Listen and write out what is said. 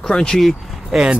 Crunchy and